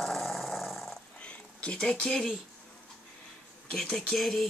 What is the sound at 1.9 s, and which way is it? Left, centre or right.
Speech, centre.